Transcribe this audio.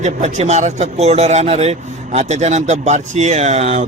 पश्चिम महाराष्ट्रात कोरडं राहणार आहे. त्याच्यानंतर बार्शी.